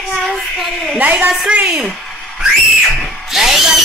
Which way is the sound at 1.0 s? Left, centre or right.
Right.